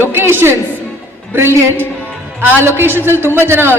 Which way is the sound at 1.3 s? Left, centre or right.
Right.